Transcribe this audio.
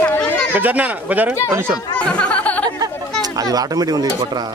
కొంచెం. అది ఆటోమేటిక్ ఉంది కొట్రా.